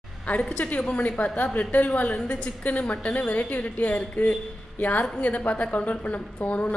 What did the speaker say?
அடுக்கு சட்டி ஓப்பன் பண்ணி பார்த்தா பிரெட் அல்வாலேருந்து chicken mutton variety வெரைட்டியாக இருக்குது. யாருக்குங்க எதை பார்த்தா கண்ட்ரோல் பண்ண தோணும்.